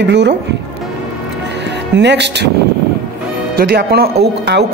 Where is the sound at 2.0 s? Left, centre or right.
Right.